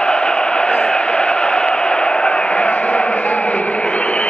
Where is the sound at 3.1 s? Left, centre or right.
Left.